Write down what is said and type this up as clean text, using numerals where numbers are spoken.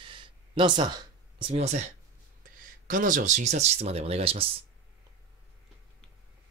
ナースさん、すみません。彼女を診察室までお願いします。